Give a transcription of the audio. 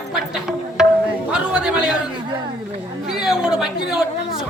பட்ட பருவத மலை அருகே கீழே ஓடும் அக்கினியோட்டில்.